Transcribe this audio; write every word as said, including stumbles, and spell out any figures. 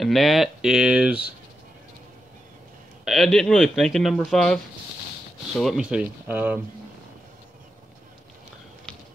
And that is, I didn't really think of number five, so let me see. Um,